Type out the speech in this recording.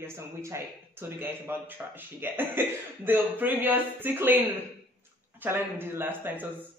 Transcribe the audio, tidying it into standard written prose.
Some which I told you guys about the trash you get. The previous tickling challenge we did last time, it was